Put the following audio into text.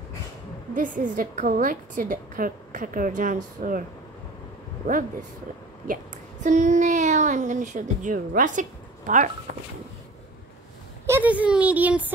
This is the collected Carcharodontosaur. Love this one. Yeah. So now I'm going to show the Jurassic Park one. Yeah, this is medium.